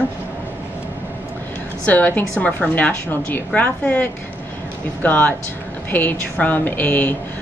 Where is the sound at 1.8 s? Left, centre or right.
Left.